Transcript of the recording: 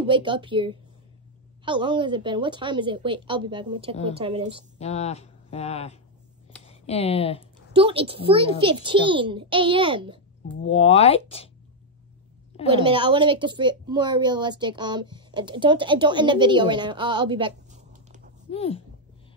Wake up here. How long has it been? What time is it? Wait, I'll be back. I'm gonna check what time it is. Yeah. Don't, it's 3:15 a.m. What? Wait a minute. I want to make this more realistic. Don't end the video right now. I'll be back.